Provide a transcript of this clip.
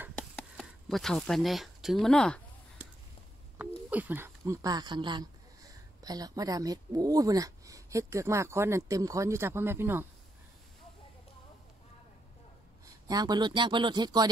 บ่เฒ่าปานใด ถึงบ่เนาะ อุ้ย พุ้นน่ะ มึงป่าข้างล่าง ไปแล้ว มาดามเห็ด อู้ย พุ้นน่ะ เห็ดเกือกม้าขอนนั่นเต็มขอนอยู่จ้าพ่อแม่พี่น้อง ย่างไปโลด ย่างไปโลด เห็ดกอ